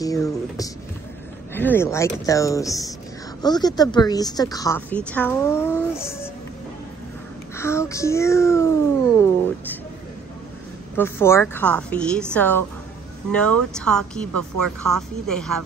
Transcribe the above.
Cute. I really like those. Oh, look at the barista coffee towels. How cute. Before coffee. So no talkie before coffee. They have